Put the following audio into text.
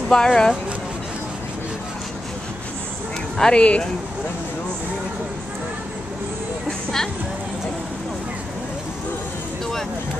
Vara. Ari. Huh? The what?